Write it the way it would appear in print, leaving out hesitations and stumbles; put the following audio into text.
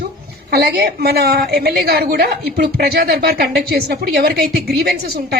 అలాగే మన ఎమ్మెల్యే గారు కూడా ఇప్పుడు ప్రజా దర్బార్ కండక్ట్ చేసినప్పుడు ఎవరికైతే గ్రీవెన్సెస్ ఉంటాయో.